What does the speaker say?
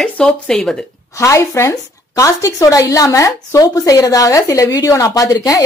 Soap செய்வது. Hi friends, caustic soda இல்லாம soap செய்யறதாக சில வீடியோ நான் பார்த்திருக்கேன்.